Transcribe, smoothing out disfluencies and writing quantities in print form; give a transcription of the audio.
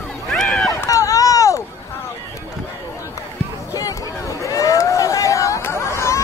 Oh! Kick.